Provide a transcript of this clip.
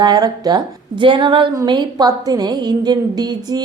Director general May 10-ന് Indian DG.